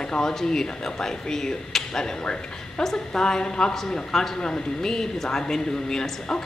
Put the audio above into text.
Psychology, you know, they'll fight for you. That didn't work. I was like, bye, don't talk to me, don't contact me, I'm gonna do me because I've been doing me. And I said, okay.